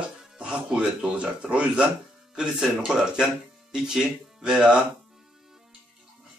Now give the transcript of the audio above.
Daha kuvvetli olacaktır. O yüzden gliserini koyarken 2 veya